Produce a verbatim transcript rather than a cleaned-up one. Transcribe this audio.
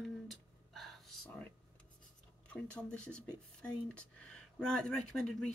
oh, sorry, print on this is a bit faint. Right, the recommended